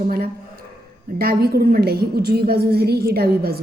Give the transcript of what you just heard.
तुम्हाला डावीकडून म्हणलं, ही उजवी बाजू झाली, ही डावी बाजू.